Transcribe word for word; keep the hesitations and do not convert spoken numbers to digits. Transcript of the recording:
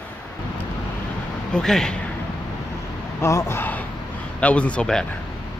Okay. Well, that wasn't so bad.